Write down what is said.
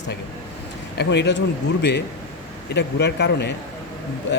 থাকে। এখন এটা যখন ঘুরবে, এটা ঘোরার কারণে।